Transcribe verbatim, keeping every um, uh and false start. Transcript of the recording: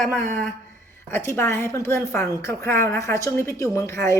มา อธิบายให้เพื่อนๆฟังคร่าวๆนะคะ ช่วงนี้พิชอยู่เมืองไทย